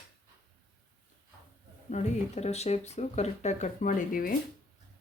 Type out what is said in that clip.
ನೋಡಿ, ಈ ಥರ ಶೇಪ್ಸು ಕರೆಕ್ಟಾಗಿ ಕಟ್ ಮಾಡಿದ್ದೀವಿ.